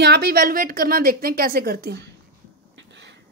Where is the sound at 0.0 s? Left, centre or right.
Right.